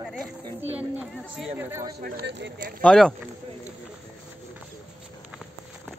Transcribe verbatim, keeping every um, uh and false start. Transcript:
आ जाओ।